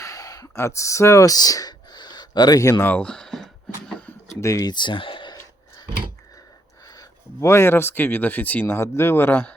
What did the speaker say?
А це ось оригінал. Дивіться. Байеровський від офіційного дилера.